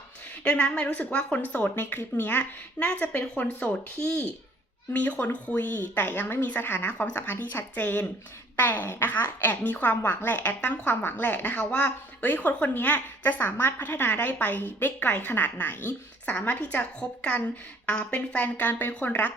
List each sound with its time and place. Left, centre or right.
0.4 s speech: centre